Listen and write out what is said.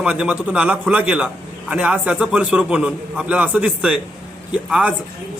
माध्यमातून तो नाला खुला केला आणि आज त्याचं फलस्वरूप म्हणून आपल्याला असं दिसतंय की आज.